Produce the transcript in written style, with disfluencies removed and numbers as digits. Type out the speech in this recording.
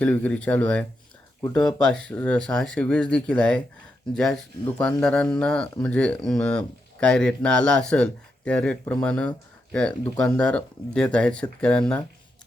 विक्री चालू आहे. कुठं 500 620 देखील आहे. ज्या दुकानदारांना म्हणजे काय रेटनं आला असेल त्या रेटप्रमाणे त्या दुकानदार देत आहेत शेतकऱ्यांना.